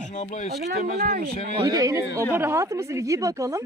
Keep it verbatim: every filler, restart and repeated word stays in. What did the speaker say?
Abla eskitemez bunu seneye. İyi de Enes, baba rahat mısın? Bir giy bakalım.